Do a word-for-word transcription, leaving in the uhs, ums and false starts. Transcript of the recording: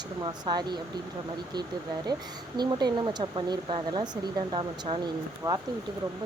Sorry அப்படின்ற மாதிரி கேட்டுடுறாரு. நீ மட்டும் என்ன மச்சான் பண்ணியிருப்ப? அதெல்லாம் சரிதான்டா மச்சான், நீ வார்த்தை விட்டது ரொம்ப.